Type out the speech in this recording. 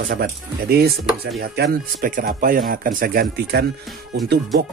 Sahabat, jadi sebelum saya lihatkan speaker apa yang akan saya gantikan untuk box.